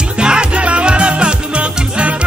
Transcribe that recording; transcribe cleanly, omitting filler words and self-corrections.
Akubawale pakuma.